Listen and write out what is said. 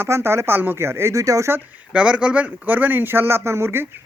পান তাহলে পালমোকেয়ার, এই দুইটা ঔষধ ব্যবহার করবেন ইনশাল্লাহ আপনার মুরগি।